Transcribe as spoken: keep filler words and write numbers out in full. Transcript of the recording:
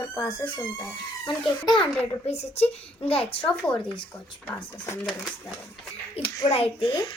Passes ఉంటాయి మనకి. అంటే హండ్రెడ్ రూపీస్ ఇచ్చి ఇంకా ఎక్స్ట్రా ఫోర్ తీసుకోవచ్చు పాసెస్, అందరు వస్తారు. ఇప్పుడైతే.